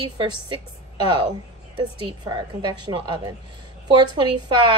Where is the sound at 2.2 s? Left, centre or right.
Centre.